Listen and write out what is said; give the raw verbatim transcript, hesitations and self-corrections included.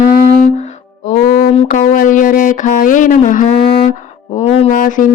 ఓం కౌవల్యరేఖాయై నమః. ఓం వాసిన్యై.